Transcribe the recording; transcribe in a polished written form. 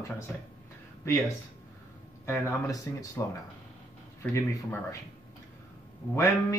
I'm trying to say. But yes, and I'm going to sing it slow now. Forgive me for my Russian. When